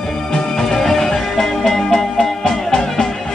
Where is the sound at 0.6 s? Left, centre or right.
Centre.